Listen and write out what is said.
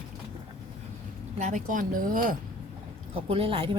ลาไปก่อนเด้อ ขอบคุณหลายๆ ที่